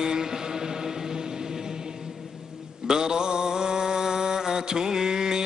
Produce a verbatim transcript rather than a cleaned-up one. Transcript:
براءة.